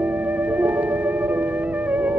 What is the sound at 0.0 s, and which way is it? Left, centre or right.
Music, right.